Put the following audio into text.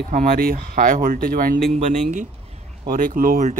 एक हमारी high voltage winding बनेगी और एक लो वोल्टेज।